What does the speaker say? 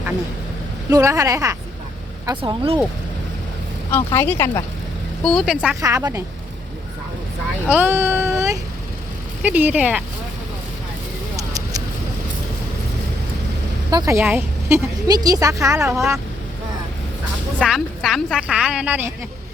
อันนี้ ลูกละเท่าไหร่ค่ะ เอาสองลูก เอาขายคือกันปะปูเป็นสาขาบ่เนี่ย เอ้ย ก็ดีแท้ ต้องขยาย มีกี่สาขาแล้วคะ สามสาขาแล้วนะนี่